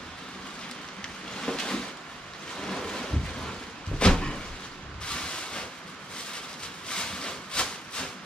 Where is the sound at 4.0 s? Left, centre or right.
Left.